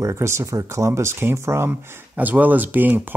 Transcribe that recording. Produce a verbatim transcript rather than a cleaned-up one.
Where Christopher Columbus came from, as well as being part.